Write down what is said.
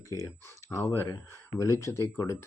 அவர் வெளிச்சத்தை கொடுத்து.